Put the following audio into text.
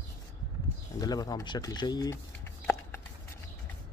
نقلبها طبعا بشكل جيد.